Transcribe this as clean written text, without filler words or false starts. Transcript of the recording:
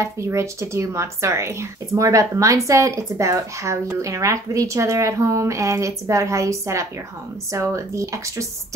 Have to be rich to do Montessori. It's more about the mindset, it's about how you interact with each other at home, and it's about how you set up your home. So the extra